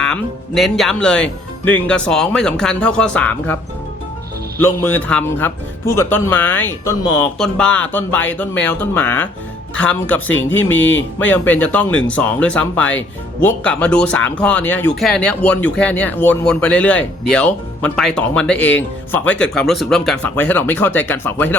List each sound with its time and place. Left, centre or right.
0.0 s speech: centre
4.6 s speech: centre